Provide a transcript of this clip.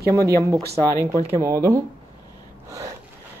Cerchiamo di unboxare in qualche modo.